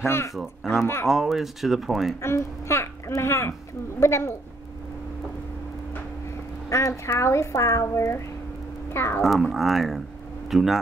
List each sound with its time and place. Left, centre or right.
0.0 s a woman's voice: left
0.3 s speech: centre
2.2 s a woman's voice: left
6.7 s a woman's voice: left
9.2 s speech: centre